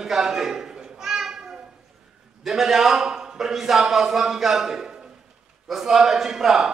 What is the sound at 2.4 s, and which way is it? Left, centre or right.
A man's voice, centre.